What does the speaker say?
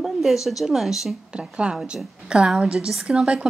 Bandeja de lanche para Cláudia. Cláudia diz que não vai comer.